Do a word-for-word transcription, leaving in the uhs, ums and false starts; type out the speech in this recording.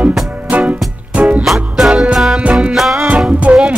Matalana.